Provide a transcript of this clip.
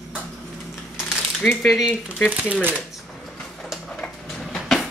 350 for 15 minutes.